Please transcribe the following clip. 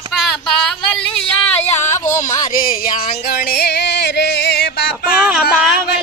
બાપા બાવલિયા આવો મારે આંગણે રે, બાપા. બાવલિયા.